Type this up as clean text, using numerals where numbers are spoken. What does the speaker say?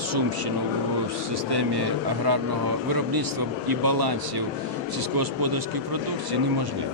Сумщину в системі аграрного виробництва і балансів сільськогосподарської продукції неможливо.